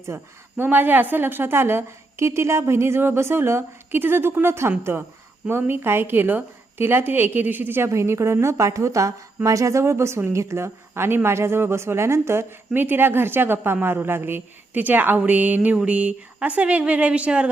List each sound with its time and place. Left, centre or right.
0.1 s a woman's voice: right
7.9 s a woman's voice: right
12.7 s a woman's voice: right